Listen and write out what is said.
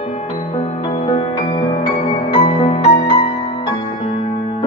(no speech)